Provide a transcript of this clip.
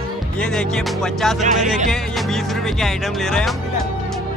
ये देखिए 50 रुपए देके ये 20 रुपए की आइटम ले रहे हैं हम।